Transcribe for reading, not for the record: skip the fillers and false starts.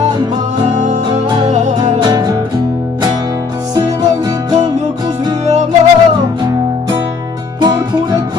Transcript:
Alma. Se va gritando cruz diablo por pura.